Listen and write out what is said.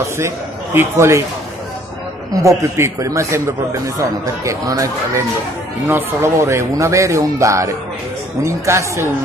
Piccoli, un po' più piccoli, ma sempre problemi sono, perché non avendo il nostro lavoro è un avere e un dare, un incasso e un